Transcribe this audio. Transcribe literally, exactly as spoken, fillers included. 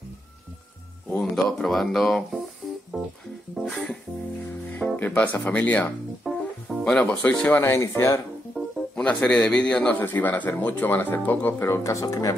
Un, dos, probando. ¿Qué pasa, familia? Bueno, pues hoy se van a iniciar una serie de vídeos, no sé si van a ser muchos, van a ser pocos, pero el caso es que me